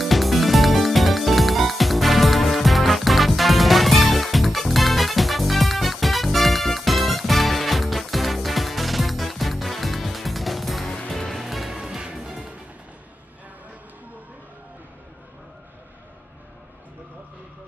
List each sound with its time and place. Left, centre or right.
0.0 s music: centre
11.4 s music: centre
11.7 s music: centre